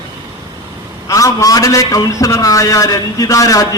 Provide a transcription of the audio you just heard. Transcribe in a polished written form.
ആ വാർഡിലെ കൗൺസിലറായ രഞ്ജിത.